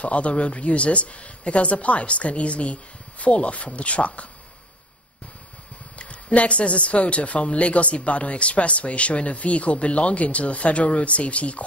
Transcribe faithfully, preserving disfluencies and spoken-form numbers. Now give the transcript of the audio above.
For other road users because the pipes can easily fall off from the truck. Next is this photo from Lagos-Ibadan Expressway showing a vehicle belonging to the Federal Road Safety.